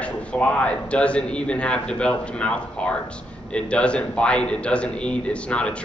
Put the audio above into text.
Actual fly, it doesn't even have developed mouth parts. It doesn't bite, it doesn't eat, it's not